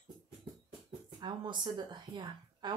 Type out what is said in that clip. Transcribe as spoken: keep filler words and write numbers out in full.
I almost said that, yeah. I